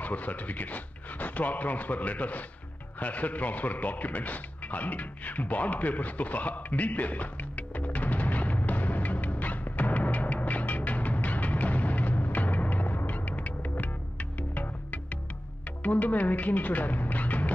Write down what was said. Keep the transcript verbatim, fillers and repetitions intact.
Transfer certificates, stock transfer letters, asset transfer documents అన్ని bond papers తో సహా నీ పేరు. ముందు మేము విక్కీని చూడాలి.